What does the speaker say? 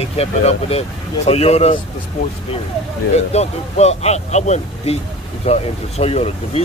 Kept it up with it. Yeah, Toyota. The sports spirit. Yeah. Well, I went deep into Toyota. The